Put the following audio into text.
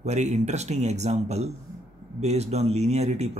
Very interesting example based on linearity.